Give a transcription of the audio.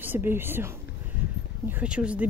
Себе и все. Не хочу с.